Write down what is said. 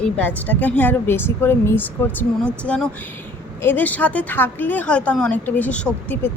এই ব্যাচটাকে আমি আরও বেশি করে মিস করছি। মনে হচ্ছে যেন এদের সাথে থাকলে হয়তো আমি অনেকটা বেশি শক্তি পেতাম।